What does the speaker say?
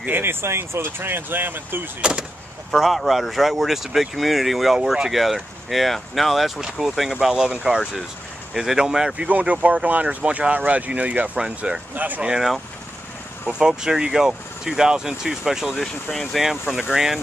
Anything for the Trans Am enthusiast. For hot rodders, right? We're just a big community and we all work together. Yeah. No, that's what the cool thing about loving cars is. Is it don't matter. If you go into a parking lot and there's a bunch of hot rods, you know you got friends there. That's right. You know? Well, folks, there you go. 2002 Special Edition Trans Am from the Grand.